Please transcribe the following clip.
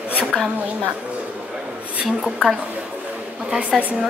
書簡も今、新国家の私たちの。